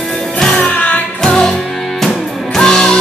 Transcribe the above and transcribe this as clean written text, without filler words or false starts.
Black hole.